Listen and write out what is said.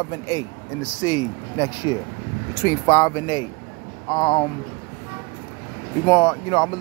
And 8 in the seed next year. Between 5 and 8. We're going, you know, I'm gonna